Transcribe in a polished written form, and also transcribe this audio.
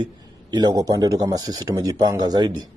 Ila kwa upande wetu kama sisi tumejipanga zaidi.